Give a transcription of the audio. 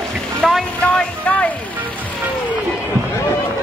Noi, noi, noi.